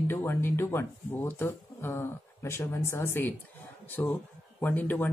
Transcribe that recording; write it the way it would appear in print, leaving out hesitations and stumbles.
Into 1 into 1, both measurements are same. So 1 into 1.